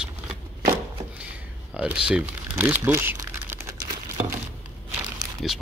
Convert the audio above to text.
I received this bush, this.